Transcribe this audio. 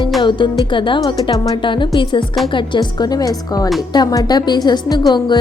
అవుతుంది కదా, ఒక టమాటాను పీసెస్గా కట్ చేసుకొని వేసుకోవాలి. టమాటా పీసెస్ను గోంగూర.